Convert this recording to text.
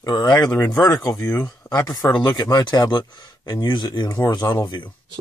or rather in vertical view. I prefer to look at my tablet and use it in horizontal view.